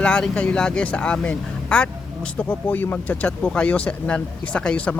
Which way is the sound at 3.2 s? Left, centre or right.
Centre.